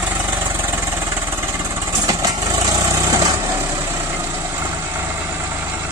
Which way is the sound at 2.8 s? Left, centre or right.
Right.